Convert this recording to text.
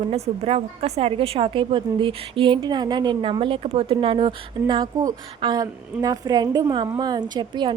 ఉన్న శుభ్ర ఒక్కసారిగా షాక్ అయిపోతుంది. ఏంటి నాన్న, నేను నమ్మలేకపోతున్నాను, నాకు నా ఫ్రెండ్ మా అమ్మ అని చెప్పి.